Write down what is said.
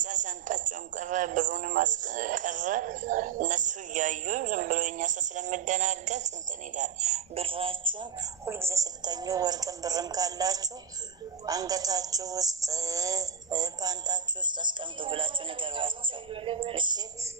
ሻንጣቸውም ቀረ፣ ብሩንም ቀረ። እነሱ እያዩ ዝም ብሎ የኛ ሰው ስለሚደናገጥ እንትን ይላል። ብራችሁን ሁልጊዜ ስተኙ ወርቅም ብርም ካላችሁ አንገታችሁ ውስጥ ፓንታችሁ ውስጥ አስቀምጡ ብላችሁ ንገሯቸው። እሺ።